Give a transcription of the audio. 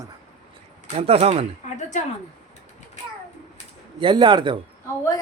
ಎಂಥ ಸಾಮಾನು? ಆಟೋ ಸಾಮಾನು. ಎಲ್ಲಿ ಆಡ್ತೇವೆ? ಅವು ಹೋಗಿ.